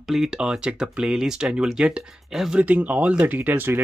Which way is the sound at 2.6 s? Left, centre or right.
Centre.